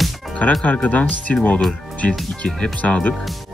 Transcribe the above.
Kara Karga'dan Stillwater Cilt 2 Hep Sadık.